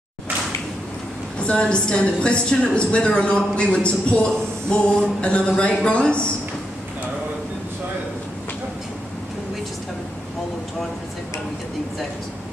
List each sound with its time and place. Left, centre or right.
1.4 s a woman's voice: centre